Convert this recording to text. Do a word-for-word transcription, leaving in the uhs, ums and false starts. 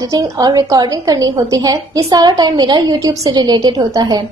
Editing और recording करनी होती है। ये सारा टाइम मेरा यूट्यूब से रिलेटेड होता है।